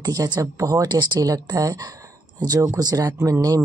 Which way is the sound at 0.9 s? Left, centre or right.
Right.